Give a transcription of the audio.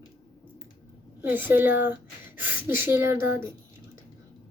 Mesela bir şeyler daha deneyelim.